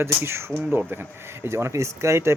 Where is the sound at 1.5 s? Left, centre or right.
Right.